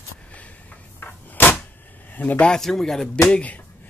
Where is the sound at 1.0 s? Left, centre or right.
Left.